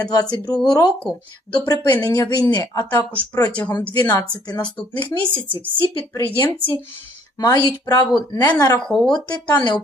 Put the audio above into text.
2022 року до припинення війни, а також протягом 12 наступних місяців всі підприємці мають право не нараховувати та не.